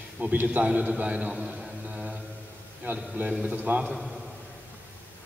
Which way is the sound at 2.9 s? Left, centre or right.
Right.